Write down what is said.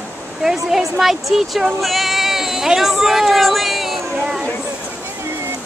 Here's my teacher. Yay! Hey, No more Sue. drilling! Yes.